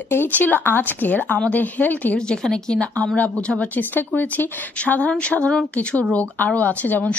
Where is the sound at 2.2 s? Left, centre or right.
Centre.